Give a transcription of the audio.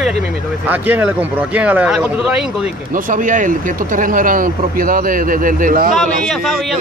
Aquí mismito, ¿A quién le compró? ¿A quién le A la constructora Inco, dije. No sabía él que estos terrenos eran propiedad de Claro. Sabía.